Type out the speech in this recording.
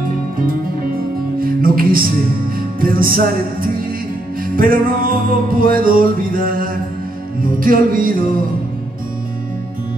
No quise pensar en ti, pero no puedo olvidar, no te olvido.